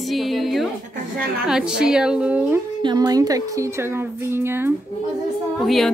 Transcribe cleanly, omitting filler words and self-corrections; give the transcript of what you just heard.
A tia Lu, minha mãe tá aqui, tia novinha. O Rian.